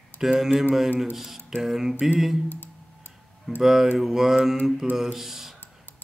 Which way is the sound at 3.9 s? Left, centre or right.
Centre.